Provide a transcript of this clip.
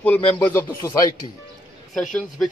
Members of the society. Sessions which